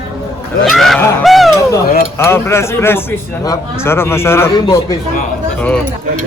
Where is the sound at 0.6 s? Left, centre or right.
Centre.